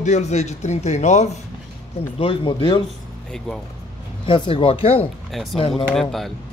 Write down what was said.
Modelos aí de 39, temos dois modelos. É igual. Essa é igual aquela? É, só muda o detalhe.